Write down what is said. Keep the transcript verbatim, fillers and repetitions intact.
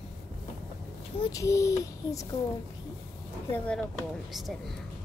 Georgie, he's Glump. He's a little Glumpster now.